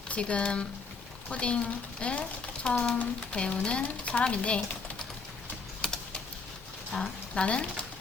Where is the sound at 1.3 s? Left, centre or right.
Left.